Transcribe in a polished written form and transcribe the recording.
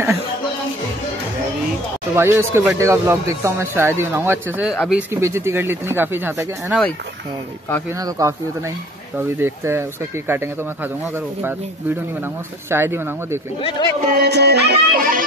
तो भाइयों इसके बर्थडे का ब्लॉग देखता हूँ मैं, शायद ही बनाऊंगा अच्छे से। अभी इसकी बेइज्जती कर ली इतनी काफ़ी जहाँ तक है ना भाई? हाँ भाई। काफ़ी ना, तो काफ़ी उतना ही। तो अभी देखते हैं उसका केक काटेंगे तो मैं खा जाऊंगा, अगर हो पाया तो। वीडियो नहीं बनाऊंगा उसका, शायद ही बनाऊंगा, देख लेंगे।